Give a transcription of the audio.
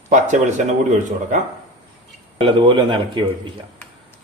പച്ച വെളിച്ചെണ്ണ കൂടി ഒഴിച്ചു കൊടുക്കാം. നല്ലതുപോലെ ഒന്ന് ഇളക്കി യോജിപ്പിക്കാം.